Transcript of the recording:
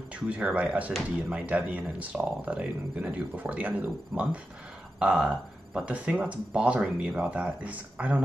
2 terabyte SSD in my Debian install that I'm gonna do before the end of the month. But the thing that's bothering me about that is, I don't